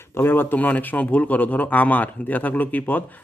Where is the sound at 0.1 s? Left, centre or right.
Left.